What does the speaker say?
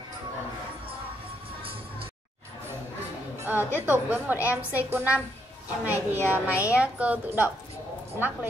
Tiếp tục với một em Seiko 5. Em này thì máy cơ tự động lắc lên.